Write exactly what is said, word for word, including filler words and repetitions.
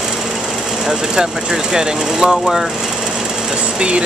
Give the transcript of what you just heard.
As the temperature is getting lower, the speed